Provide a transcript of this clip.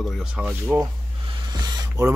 이거 사가지고.